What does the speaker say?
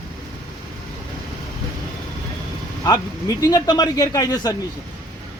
આ મિટિંગ જ તમારી ગેરકાયદેસરની છે.